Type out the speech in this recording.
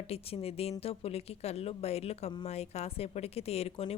ఇచ్చింది. దీంతో పులికి కళ్లు బైర్లు కమ్మాయి. కాసేపటికి తేరుకొని.